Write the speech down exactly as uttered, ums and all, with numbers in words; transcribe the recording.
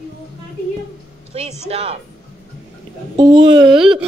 Please stop. Well,